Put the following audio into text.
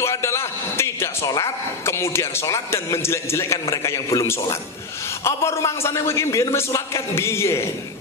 Adalah tidak sholat, kemudian sholat dan menjelek-jelekkan mereka yang belum sholat. Apa rumangsane kowe iki mbiyen wis sholat kan biyen?